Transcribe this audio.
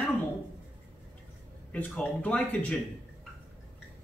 Animal, it's called glycogen.